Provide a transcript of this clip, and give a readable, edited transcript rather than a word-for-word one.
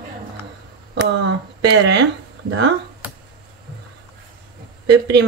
Pere, da? Pe prima.